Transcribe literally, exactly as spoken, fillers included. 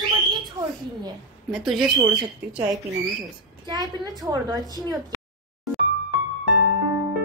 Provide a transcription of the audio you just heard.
But ये छोड़ती नहीं है। मैं तुझे छोड़ सकती हूँ, चाय पीना नहीं छोड़ सकती। चाय पीना छोड़ दो, अच्छी नहीं होती।